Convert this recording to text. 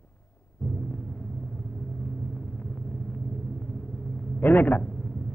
എഴുന്നേക്കടാ.